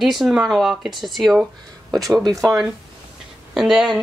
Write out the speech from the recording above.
Decent amount of lockets this year, which will be fun. And then